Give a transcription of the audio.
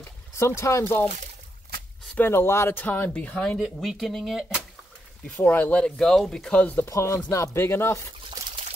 Sometimes I'll spend a lot of time behind it, weakening it, before I let it go because the pond's not big enough.